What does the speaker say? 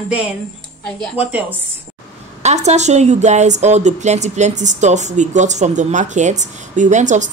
And then what else? After showing you guys all the plenty, plenty stuff we got from the market, we went upstairs.